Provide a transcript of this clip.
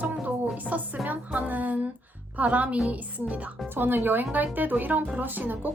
정도 있었으면 하는 바람이 있습니다. 저는 여행 갈 때도 이런 브러쉬는 꼭